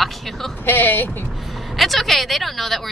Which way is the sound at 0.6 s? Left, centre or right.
Left.